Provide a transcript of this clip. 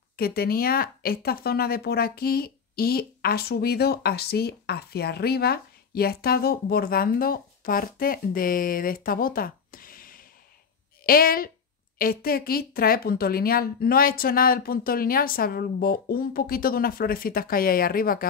Que tenía esta zona de por aquí y ha subido así hacia arriba y ha estado bordando parte de esta bota. Este aquí trae punto lineal. No ha hecho nada del punto lineal, salvo un poquito de unas florecitas que hay ahí arriba, que